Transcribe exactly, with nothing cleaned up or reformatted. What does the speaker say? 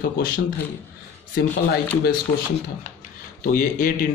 का क्वेश्चन था ये, simple I Q based question था। तो ये एट।